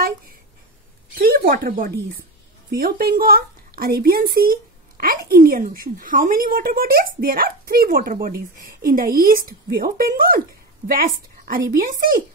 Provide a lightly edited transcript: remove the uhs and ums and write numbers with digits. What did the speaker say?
Three water bodies: Bay of Bengal, Arabian Sea and Indian Ocean. How many water bodies? There are three water bodies. In the east, Bay of Bengal, west, Arabian Sea,